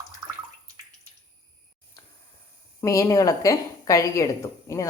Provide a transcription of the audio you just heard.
മീനുകളൊക്കെ കഴുകിയെടുത്തു. ഇനി